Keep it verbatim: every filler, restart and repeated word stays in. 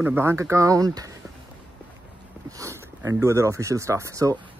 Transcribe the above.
A bank account and do other official stuff. So.